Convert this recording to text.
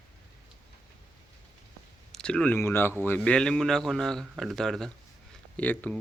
કેટલું લીંબુ નાખવું હોય? બે લીંબુ નાખો ના, અડધા અડધા. એક તો.